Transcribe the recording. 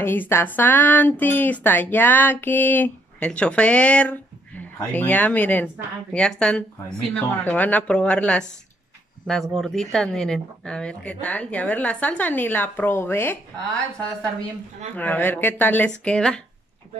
Ahí está Santi, está Jackie, el chofer. Jaime. Y ya miren, ya están. Jaimito. Que van a probar las gorditas, miren. A ver qué tal. Y a ver la salsa, ni la probé. Ay, pues ha de estar bien. A ver qué tal les queda.